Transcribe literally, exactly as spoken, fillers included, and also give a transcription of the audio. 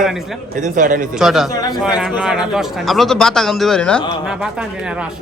এদিন ছয়টা নিয়েছি। ছয়টা। ছয়টা, নয়টা, দশটা। আপনার তো বাতাকান্দি বাড়ি না? না, বাতান দিন আরো।